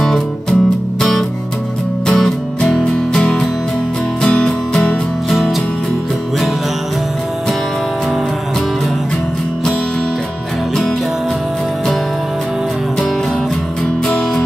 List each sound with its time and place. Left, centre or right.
0.0 s music: centre
2.0 s music: centre
4.3 s music: centre
5.3 s music: centre
14.0 s music: centre